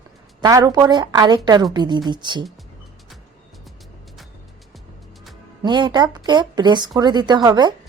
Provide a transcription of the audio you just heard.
তার উপরে আরেকটা রুটি দিয়ে দিচ্ছি। নিয়ে এটাকে প্রেস করে দিতে হবে।